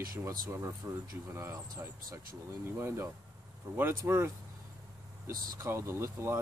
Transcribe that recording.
Whatsoever for juvenile type sexual innuendo. For what it's worth, this is called the